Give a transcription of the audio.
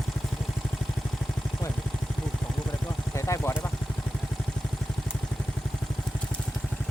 โอ้ยลูกสองลูกไปแล้วก็ใส่ใต้เบาะได้ปะ